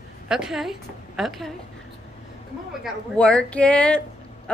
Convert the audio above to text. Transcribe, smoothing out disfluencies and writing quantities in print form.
Okay, okay. Come on, we got to work it.